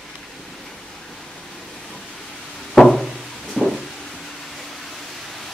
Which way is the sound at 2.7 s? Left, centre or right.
Centre.